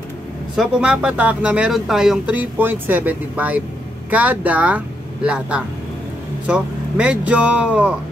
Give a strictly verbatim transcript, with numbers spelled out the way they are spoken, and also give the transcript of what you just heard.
So, pumapatak na meron tayong three point seven five kada lata. So, medyo